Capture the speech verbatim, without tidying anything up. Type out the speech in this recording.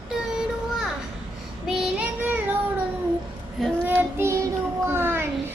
വേലകളോടും ഉയർത്തിടുവാൻ.